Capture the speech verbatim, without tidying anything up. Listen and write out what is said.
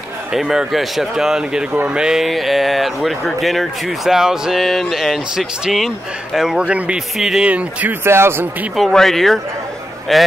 Hey America, Chef John, Get a Gourmet at Whitaker Dinner two thousand sixteen, and we're gonna be feeding two thousand people right here.